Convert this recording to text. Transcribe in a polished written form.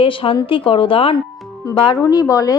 শান্তি করদান। বারুণী বলে।